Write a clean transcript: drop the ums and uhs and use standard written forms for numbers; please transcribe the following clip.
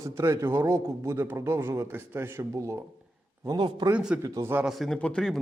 23-го року буде продовжуватись те, що було. Воно, в принципі, то зараз і не потрібно.